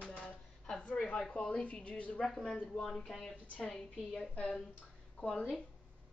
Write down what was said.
Have very high quality. If you use the recommended one, you can get up to 1080p quality.